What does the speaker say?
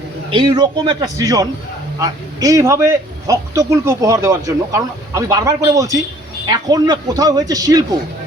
এই রকম একটা সৃজন আর এইভাবে ভক্তকুলকে উপহার দেওয়ার জন্য, কারণ আমি বারবার করে বলছি, এখন না কোথাও হয়েছে শিল্প।